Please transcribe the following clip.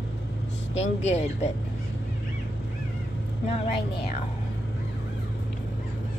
She's doing good, but not right now.